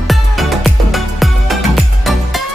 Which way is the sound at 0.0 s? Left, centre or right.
Centre.